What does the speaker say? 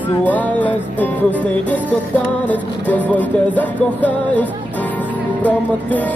Сексуальність, під грустний дискотанець, дозвольте закохаюсь, драматично.